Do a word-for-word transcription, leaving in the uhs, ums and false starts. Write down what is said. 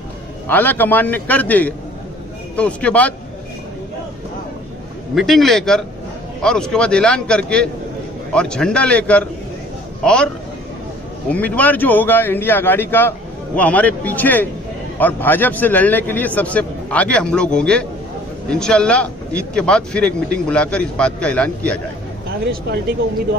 आला कमान ने कर दे तो उसके बाद मीटिंग लेकर और उसके बाद ऐलान करके और झंडा लेकर और उम्मीदवार जो होगा इंडिया आघाड़ी का वो हमारे पीछे और भाजपा से लड़ने के लिए सबसे आगे हम लोग होंगे। इंशाअल्लाह ईद के बाद फिर एक मीटिंग बुलाकर इस बात का ऐलान किया जाएगा। कांग्रेस पार्टी का उम्मीदवार।